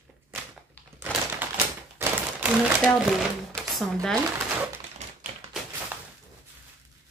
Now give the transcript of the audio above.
Une autre paire de sandales.